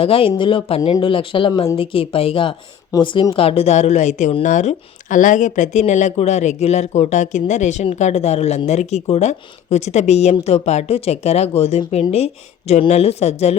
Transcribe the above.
ఇందులో 12 లక్షల మందికి పైగా ముస్లిం కార్డుదారులు అయితే ఉన్నారు. అలాగే ప్రతి నెల కూడా రెగ్యులర్ కోటా కింద రేషన్ కార్డుదారులందరికీ కూడా ఉచిత బియ్యంతో పాటు చక్కెర, గోధుమ పిండి, జొన్నలు, సజ్జలు.